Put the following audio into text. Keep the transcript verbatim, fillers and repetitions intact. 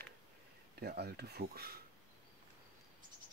Der alte Fuchs.